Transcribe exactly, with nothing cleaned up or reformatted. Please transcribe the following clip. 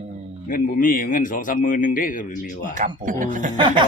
เงินบ่มีเงินสองสามหมื่นหนึงเด้ก็นี่ว่า ครับปู